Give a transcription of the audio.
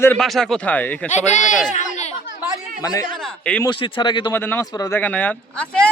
বাসা কোথায়? এখানে সবাই জায়গায়? মানে এই মসজিদ ছাড়া কি তোমাদের নামাজ পড়ার জায়গা নাই আর? আছে।